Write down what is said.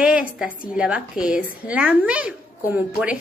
Esta sílaba que es la me, como por